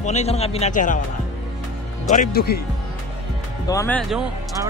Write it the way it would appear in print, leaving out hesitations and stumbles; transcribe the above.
ବନେଇଛନ୍ ବିନା ଚେହେରା ବାଲା, ଗରିବ ଦୁଖୀ। ତ ଆମେ ଯେଉଁ।